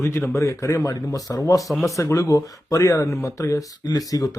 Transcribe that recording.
ಗುರೂಜಿ ನಂಬರ್ಗೆ ಕರೆ ಮಾಡಿ. ನಿಮ್ಮ ಸರ್ವ ಸಮಸ್ಯೆಗಳಿಗೂ ಪರಿಹಾರ ನಿಮ್ಮ ಹತ್ರ ಇಲ್ಲಿ ಸಿಗುತ್ತದೆ.